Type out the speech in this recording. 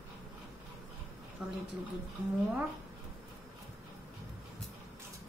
A little bit more.